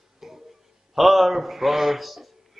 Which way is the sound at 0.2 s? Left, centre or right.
Centre.